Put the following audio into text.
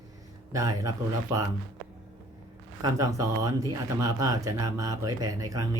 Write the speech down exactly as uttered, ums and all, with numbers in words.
ได้รับรู้รับฟัง คำสั่งสอนที่อาตมาภาพจะนำมาเผยแผ่ในครั้งนี้